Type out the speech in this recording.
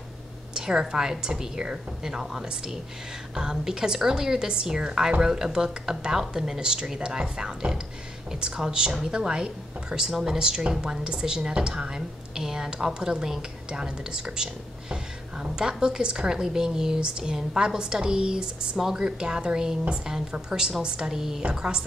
Terrified to be here, in all honesty, because earlier this year I wrote a book about the ministry that I founded. It's called Show Me the Light, Personal Ministry, One Decision at a Time, and I'll put a link down in the description. That book is currently being used in Bible studies, small group gatherings, and for personal study across the